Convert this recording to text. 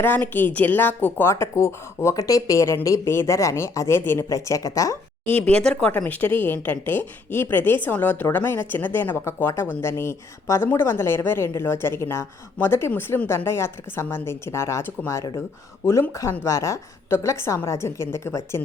నగరానికి, జిల్లాకు, కోటకు ఒకటే పేరండి, బీదర్ అని. అదే దీని ప్రత్యేకత. ఈ బీదర్ కోట మిస్టరీ ఏంటంటే, ఈ ప్రదేశంలో దృఢమైన చిన్నదైన ఒక కోట ఉందని, 1322లో జరిగిన మొదటి ముస్లిం దండయాత్రకు సంబంధించిన రాజకుమారుడు ఉలుమ్ ఖాన్ ద్వారా తుగ్లక్ సామ్రాజ్యం కిందకి వచ్చింది.